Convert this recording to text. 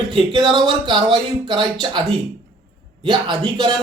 ठेकेदारावर कारवाई करायच्या आधी या अधिकाऱ्यांवर.